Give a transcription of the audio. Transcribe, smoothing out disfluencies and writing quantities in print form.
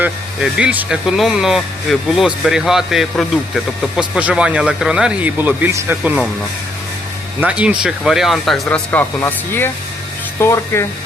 більш економно було зберігати продукти, тобто по споживанню електроенергії було більш економно. На інших варіантах, зразках у нас є шторки.